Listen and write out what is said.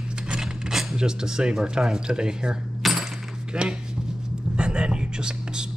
Just to save our time today here. Okay, and then you just